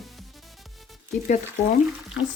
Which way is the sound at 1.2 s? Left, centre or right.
Left.